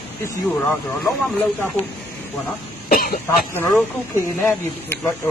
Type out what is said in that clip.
ပစ္စည်းကိုတော့ ကျွန်တော် လုံးဝမလုပ်ကြဖို့ပေါ့နော်။ ဒါ ကျွန်တော်တို့ ခု KA နဲ့ ဒီ